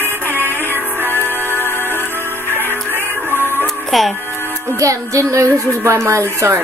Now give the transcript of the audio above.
Okay. Again, didn't know this was by Miley Cyrus.